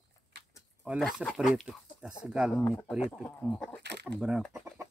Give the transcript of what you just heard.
Olha essa preta, essa galinha preta com branco.